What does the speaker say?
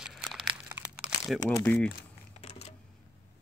It will be.